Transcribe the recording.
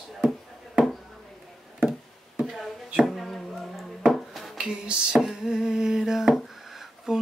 Yo quisiera.